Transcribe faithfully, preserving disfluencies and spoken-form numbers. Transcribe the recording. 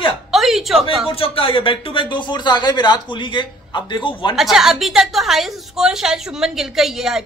गया। ओए चौका। अब एक और चौका आ गया, back to back दो फोर्स आ गए विराट कोहली के। अब देखो वन। अच्छा, अभी तक तो हाईएस्ट स्कोर शायद शुभमन गिल का ही है।